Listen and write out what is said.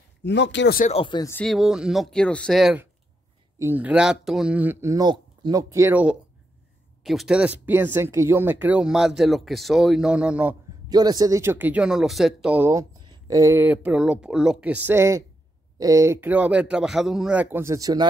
No quiero ser ofensivo, no quiero ser ingrato, no quiero que ustedes piensen que yo me creo más de lo que soy. No, no, no. Yo les he dicho que yo no lo sé todo, pero lo que sé, creo haber trabajado en una concesionaria.